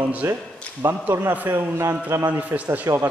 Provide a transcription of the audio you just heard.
11 vam tornar a fer una altra manifestació a.